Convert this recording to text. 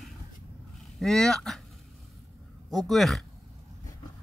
Ja. Ook weer.